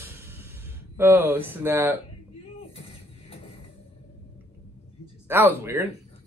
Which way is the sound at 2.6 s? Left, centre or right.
Centre.